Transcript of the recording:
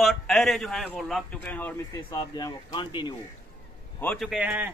और एरे जो हैं वो लग चुके हैं और मिस्त्री साहब जो हैं वो कंटिन्यू हो चुके हैं।